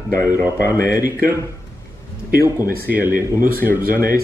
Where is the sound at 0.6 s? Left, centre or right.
Left.